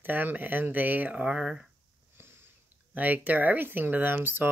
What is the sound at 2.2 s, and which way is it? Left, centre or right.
Sniff, right.